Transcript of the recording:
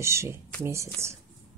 Месяц.